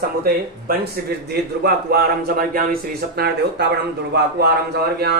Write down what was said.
समुते वंश वृद्धि दुर्वाकुवारं समर्पयामि। श्री सत्यनारायण देवतावरणं दुर्वाकुवारं समर्पयामि।